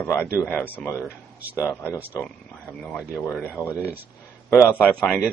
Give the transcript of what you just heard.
I do have some other stuff. I just don't. I have no idea where the hell it is. But if I find it,